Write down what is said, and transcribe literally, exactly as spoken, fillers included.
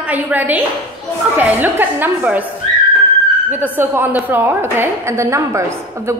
Are you ready? Okay, look at numbers with the circle on the floor, okay? And the numbers of the